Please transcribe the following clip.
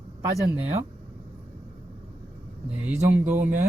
빠졌네요. 네, 이 정도면.